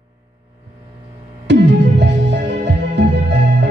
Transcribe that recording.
(no speech)